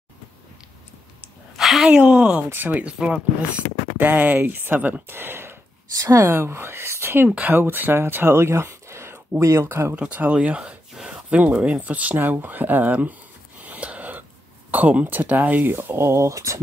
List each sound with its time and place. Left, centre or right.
1.6 s a sound: centre
1.9 s speech: centre
2.5 s speech: right
2.8 s speech: right
4.0 s speech: right
5.1 s speech: right
6.2 s speech: right
9.4 s speech: right
9.9 s speech: right
13.7 s a sound: right
14.7 s speech: right
15.7 s speech: right
16.0 s speech: right